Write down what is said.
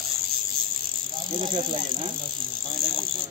এই যে ফেস লাগে না।